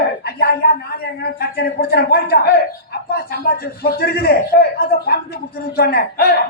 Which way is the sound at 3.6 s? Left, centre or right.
Left.